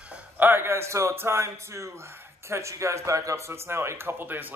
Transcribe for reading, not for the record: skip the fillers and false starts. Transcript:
All right, guys, so time to catch you guys back up. So it's now a couple days